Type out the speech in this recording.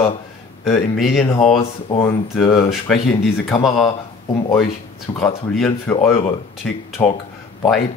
Im Medienhaus und spreche in diese Kamera, um euch zu gratulieren für eure TikTok.